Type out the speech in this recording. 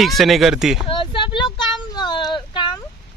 ठीक से नहीं करती. सब लोग काम.